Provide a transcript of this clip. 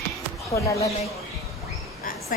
कोणाला नाही.